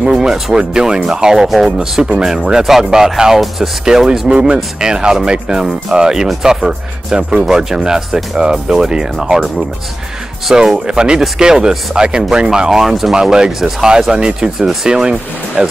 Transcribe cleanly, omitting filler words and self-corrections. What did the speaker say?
Movements we're doing, the hollow hold and the Superman. We're going to talk about how to scale these movements and how to make them even tougher to improve our gymnastic ability and the harder movements. So if I need to scale this, I can bring my arms and my legs as high as I need to the ceiling, as